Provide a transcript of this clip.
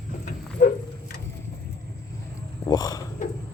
Wah.